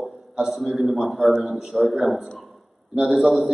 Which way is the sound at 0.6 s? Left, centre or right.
Centre.